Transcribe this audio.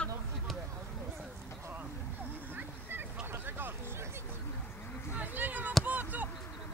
No widzę, ale...